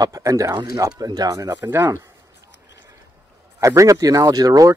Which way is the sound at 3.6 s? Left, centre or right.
Right.